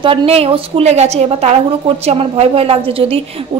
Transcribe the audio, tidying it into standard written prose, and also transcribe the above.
তো আর নেই, ও স্কুলে গেছে। এবার তাড়াহুড়ো করছি, আমার ভয় ভয় লাগছে যদি।